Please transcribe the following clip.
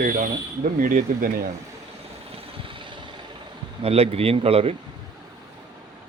ഷെയ്ഡാണ്. ഇത് മീഡിയത്തിൽ തന്നെയാണ്. നല്ല ഗ്രീൻ കളറ്.